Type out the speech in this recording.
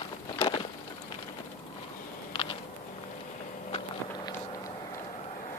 (no speech)